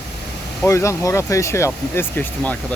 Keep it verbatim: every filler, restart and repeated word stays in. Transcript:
O yüzden Horata'yı şey yaptım, es geçtim arkadaşlar.